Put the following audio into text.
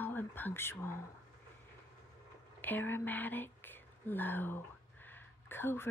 And punctual. Aromatic, low, covert.